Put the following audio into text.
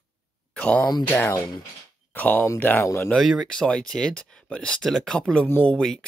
Calm down. Calm down. I know you're excited, but there's still a couple of more weeks.